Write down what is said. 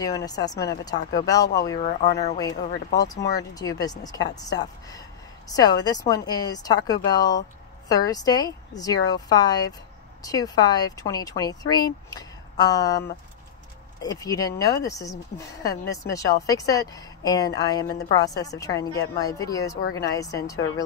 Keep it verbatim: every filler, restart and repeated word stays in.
Do an assessment of a Taco Bell while we were on our way over to Baltimore to do business cat stuff. So this one is Taco Bell Thursday, zero five two five twenty twenty-three. Um, if you didn't know, this is Miss Michelle Fix It, and I am in the process of trying to get my videos organized into a really